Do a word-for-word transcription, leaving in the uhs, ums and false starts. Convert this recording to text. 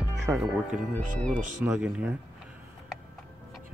Try to work it in there. It's a little snug in here.